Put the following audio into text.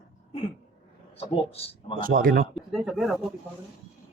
Sa books, ng mga Volkswagen, no? Residential warehouse, office, mga ganun.